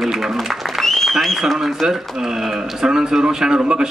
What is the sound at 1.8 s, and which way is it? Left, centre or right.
A man's voice, centre.